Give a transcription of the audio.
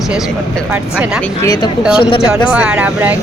শেষ করতে পারছে না। রিঙ্কিরে তো খুব সুন্দর চলো, আর আমরা।